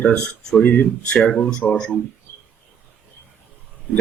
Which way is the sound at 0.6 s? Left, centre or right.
Left.